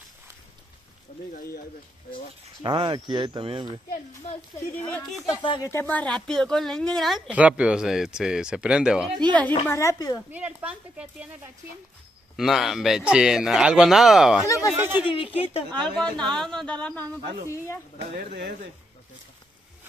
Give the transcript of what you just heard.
Ah, aquí hay también, ve. Chiribiquito para que esté más rápido con leña grande. Rápido se prende, va. Sí, así más rápido. Mira el pante que tiene la china. No, hombre, china. Algo a nada, va. No pasé chiribiquito. Algo a nada, nos da las manos vacías. Está verde ese.